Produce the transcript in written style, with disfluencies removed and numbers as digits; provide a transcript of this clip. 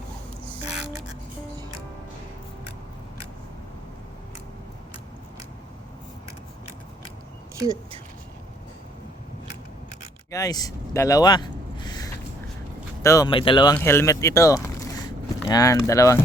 Cute. Guys, dalawa. Ito, may dalawang helmet ito. Yan, dalawang.